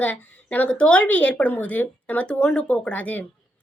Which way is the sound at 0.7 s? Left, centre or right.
Left.